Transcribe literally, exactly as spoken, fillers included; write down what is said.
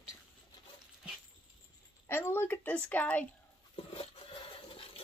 And look at this guy.